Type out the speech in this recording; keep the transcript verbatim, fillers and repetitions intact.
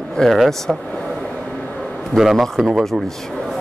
R S de la marque Nova Jolie.